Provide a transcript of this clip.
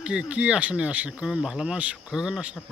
কি কি আশা নিয়ে আসেন? কোনো ভালো মানুষ খোঁজেন আসেন?